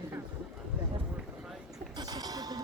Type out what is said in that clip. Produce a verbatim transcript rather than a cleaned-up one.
Çok teşekkür ederim.